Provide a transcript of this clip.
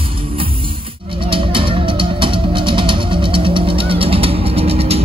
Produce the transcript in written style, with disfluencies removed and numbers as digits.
(no speech)